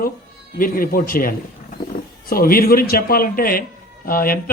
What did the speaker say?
వీరికి రిపోర్ట్ చేయాలి. సో వీరి గురించి చెప్పాలంటే ఎంత.